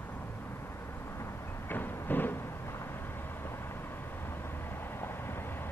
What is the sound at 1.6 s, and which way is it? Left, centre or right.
Train, left.